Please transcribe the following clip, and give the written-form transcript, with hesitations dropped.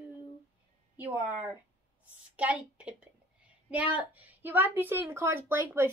You are Scottie Pippen. Now, you might be saying the card's blank, but if